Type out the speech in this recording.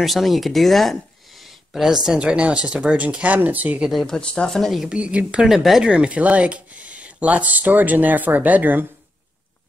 Or something, you could do that. But as it stands right now, it's just a virgin cabinet, so you could put stuff in it. You could put it in a bedroom if you like. Lots of storage in there for a bedroom.